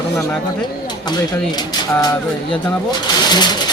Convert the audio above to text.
ঘটনা না ঘটে, আমরা এটারই ইয়ে জানাবো।